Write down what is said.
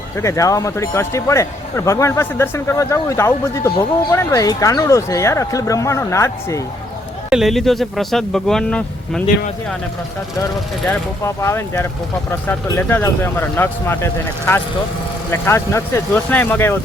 જો કે જવામાં થોડી કષ્ટી પડે, પણ ભગવાન પાસે દર્શન કરવા જવું હોય તો આવું બધું તો ભોગવવું પડે ને ભાઈ. એ કાનુડો છે યાર, અખિલ બ્રહ્માનો નાથ છે એ. લઈ લીધો છે પ્રસાદ ભગવાનનો મંદિરમાંથી. અને પ્રસાદ દર વખતે જ્યારે પપ્પા આવે ને ત્યારે પપ્પા પ્રસાદ તો લેતા જ આવતો હોય અમારા નક્ષ માટે થઈને ખાસ તો. એટલે ખાસ નક્ષે જોશનાએ મગાવ્યો.